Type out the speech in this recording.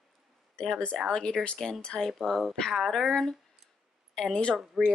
They have this alligator skin type of pattern, and these are really,